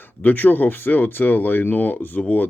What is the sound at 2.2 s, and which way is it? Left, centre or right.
Speech, left.